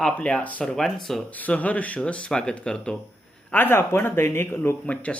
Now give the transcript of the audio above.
आपल्या सर्वांचं सहर्ष स्वागत करतो. आज आपण दैनिक लोकमतच्या.